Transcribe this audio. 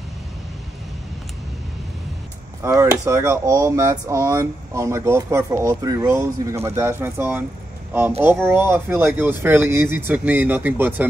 Alrighty, so I got all mats on my golf cart for all three rows, even got my dash mats on. Overall, I feel like it was fairly easy. Took me nothing but 10